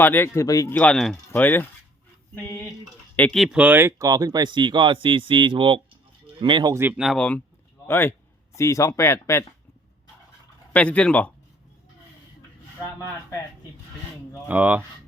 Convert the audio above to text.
ก้อนเอ็กขึ้นไปกี่ก้อนเนี่ยเผยดิ สี่ เอกกี้เผยก่อขึ้นไป4ก้อน4 4 6เมตร60นะครับผมเฮ้ย4 2 8 8 80เซนบ่ ประมาณ80ถึง100 อ๋อ